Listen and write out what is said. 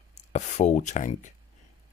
A full tank.